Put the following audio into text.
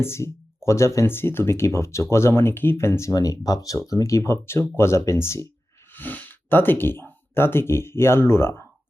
Cosa pensi, তুমি কি ভাবছো? Cosa মানে কি, pensi মানে ভাবছো, তুমি কি ভাবছো? Cosa pensi। তাতে কি, তাতে কি? E allora।